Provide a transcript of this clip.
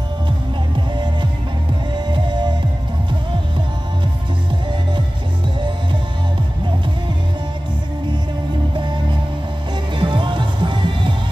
Magnetic, magnetic. Got one life, just live it, just live it. Now relax and get on your back. If you wanna scream.